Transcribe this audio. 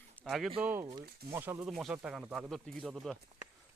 আগে তো মশাল তো মশার টাকা না, তো আগে তো টিকিট অতটা।